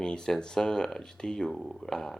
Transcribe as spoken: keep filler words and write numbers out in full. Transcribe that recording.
มีเซนเซอร์ที่อยู่